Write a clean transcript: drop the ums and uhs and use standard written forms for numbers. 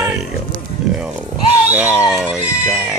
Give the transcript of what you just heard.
There you go. Oh, God.